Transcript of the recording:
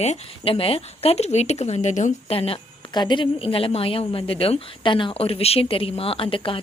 நம்ம கதிர் வீட்டுக்கு வந்ததும் தனா கதிரும் இங்கால மாயாவும் வந்ததும் தனா ஒரு விஷயம் தெரியுமா, அந்த